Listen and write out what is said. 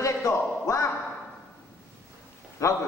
ジェクト1。まず。